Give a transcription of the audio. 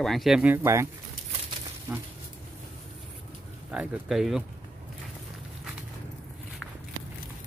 Các bạn xem nha các bạn. Trái cực kỳ luôn.